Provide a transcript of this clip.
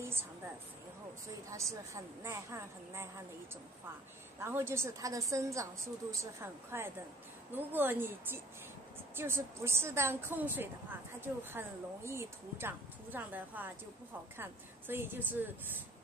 非常的肥厚，所以它是很耐旱、很耐旱的一种花。然后就是它的生长速度是很快的，如果你就是不适当控水的话，它就很容易徒长，徒长的话就不好看，所以就是。